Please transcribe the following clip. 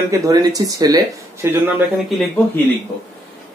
কে ধরে নিচ্ছি ছেলে, সেজন্য আমরা এখানে কি লিখবো? হি লিখবো।